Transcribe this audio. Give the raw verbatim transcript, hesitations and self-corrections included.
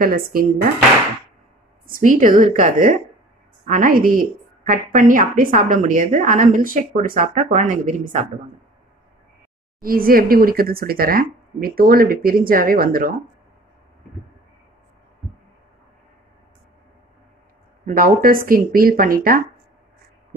Colour ஸ்கின்ல sweet எதுவும் இருக்காது. ஆனால் இது கட் பண்ணி அப்படியே சாப்பிட முடியாது. ஆனால் மில்க் ஷேக் போட்டு சாப்பிட்டா குழந்தைங்க விரும்பி சாப்பிடுவாங்க. ஈஸியாக எப்படி உரிக்கிறதுன்னு சொல்லித்தரேன். இப்படி தோல் இப்படி பிரிஞ்சாவே வந்துடும். அந்த outer skin feel பண்ணிட்டா.